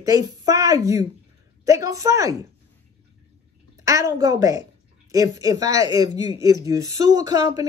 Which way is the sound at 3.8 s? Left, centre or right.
Centre.